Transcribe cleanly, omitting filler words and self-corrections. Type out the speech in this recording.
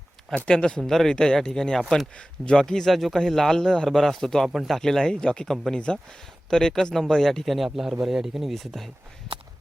अत्यंत सुंदररित्या या ठिकाणी आपण जॉकीचा जो काही लाल हरभरा असतो तो आपण टाकलेला आहे जॉकी कंपनीचा. तर एकच नंबर या ठिकाणी आपला हरभरा या ठिकाणी दिसत आहे.